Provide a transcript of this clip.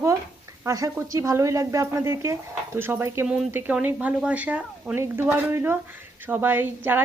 আশা করছি ভালোই লাগবে আপনাদেরকে। তো সবাইকে মন থেকে অনেক ভালোবাসা, অনেক দোয়া রইল। সবাই যারা।